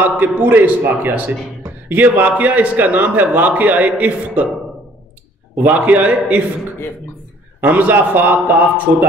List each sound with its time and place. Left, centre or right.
0.0 s a man's voice: right
5.6 s a man's voice: right
7.6 s a man's voice: right